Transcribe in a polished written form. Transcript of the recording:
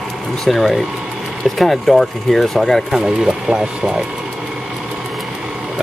I'm sitting right. It's kind of dark in here, so I got to kind of use a flashlight.